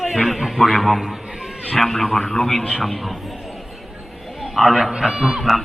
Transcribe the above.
বেলপুকুর এবং শ্যামনগর নবীন সংঘ আরো একটা দুর্দান্ত।